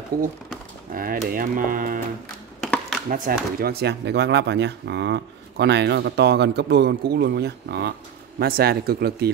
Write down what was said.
Cũ. Đấy, để em massage thử cho bác xem. Đây các bác lắp vào nhá. Đó. Con này nó to gần gấp đôi con cũ luôn nhá. Đó. Massage thì cực là kỳ.